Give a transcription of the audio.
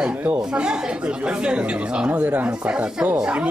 と、小野寺の方と。